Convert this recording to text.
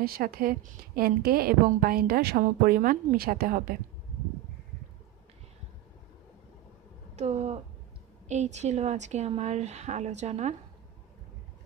সাথে এনকে এবং বাইন্ডার সমপরিমাণ মিশাতে হবে। তো এই ছিল আজকে আমার আলোচনা।